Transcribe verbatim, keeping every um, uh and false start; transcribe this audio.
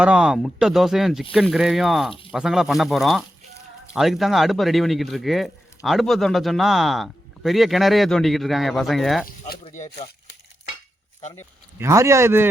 வாரம் முட்டை தோசையும் சிக்கன் கிரேவியும் பசங்களாக பண்ண போகிறோம். அதுக்கு தாங்க அடுப்பை ரெடி பண்ணிக்கிட்டு இருக்கு. அடுப்பை தோண்ட சொன்னால் பெரிய கிணறையே தோண்டிக்கிட்டு இருக்காங்க பசங்க. அடுப்பு ரெடி ஆயிடுச்சா? யார் யா இது?